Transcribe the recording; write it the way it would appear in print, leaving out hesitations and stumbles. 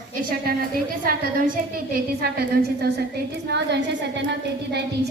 198, 33 7 203, 33 8 264, 33 9 297, 33 10 300.